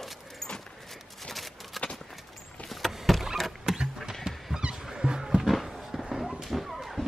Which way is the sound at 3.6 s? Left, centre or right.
Right.